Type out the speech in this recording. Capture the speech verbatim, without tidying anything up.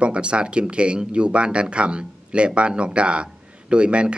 ປ້ອງກັນຊາດເຂັ້ມແຂງຢູ່ບ້ານດ່ານຄຳ ແລະ ບ້ານໜອງດາ ໂດຍແມ່ນ.